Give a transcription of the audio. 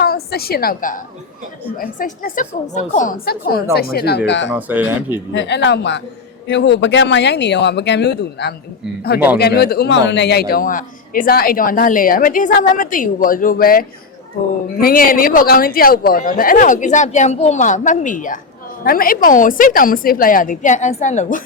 2018လောက်က29 19 19 18လောက်က ကျွန်တော်10တန်းဖြည့်ပြီး အဲ့လောက်မှာဟိုပုဂံမှာရိုက်နေတော့ကပုဂံမြို့သူလားဟုတ်တယ်ပုဂံမြို့သူဦးမောင်တို့နဲ့ရိုက်တော့ကတေဇာအဲ့တော့လာလေရဒါပေမဲ့တေဇာမှမသိဘူးပေါ့ဒီလိုပဲဟိုငငယ်လေးပေါ့ကောင်းလေးတယောက်ပေါ့နော်အဲ့ဒါကိုကေဇာပြန်ပို့မှမှတ်မိရဒါပေမဲ့အဲ့ပုံကို save တောင်မ save လိုက်ရသေးပြန် unsend လုပ်။